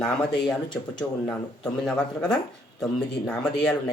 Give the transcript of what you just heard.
నామధేయాలు చెప్పుచూ ఉన్నాను. 9 నవరాత్రులు కదా, 9 నామధేయాలు ఉన్నాయి.